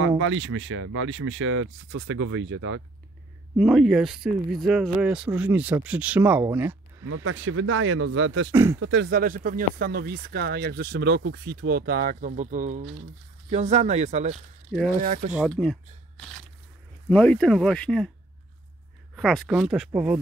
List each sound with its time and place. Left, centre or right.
0.2 s speech: right
3.5 s speech: centre
7.2 s speech: right
14.3 s speech: centre
15.0 s speech: right
15.3 s speech: centre
19.1 s speech: centre